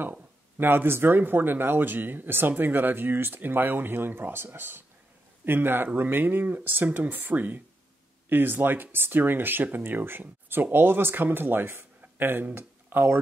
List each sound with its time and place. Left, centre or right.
0.6 s speech: right